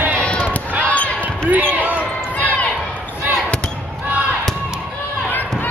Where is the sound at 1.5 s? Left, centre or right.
Right.